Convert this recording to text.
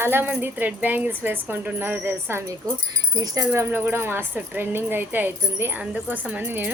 చాలామంది thread bangles వేసుకుంటున్నారు తెలుసా మీకు. ఇన్స్టాగ్రామ్లో కూడా మస్తు ట్రెండింగ్ అయితే అవుతుంది. అందుకోసమని నేను.